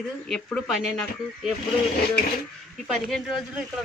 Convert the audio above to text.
ఎప్పుడు పనే నాకు, ఎప్పుడు ఏదో. ఈ 15 రోజులు ఇక్కడ.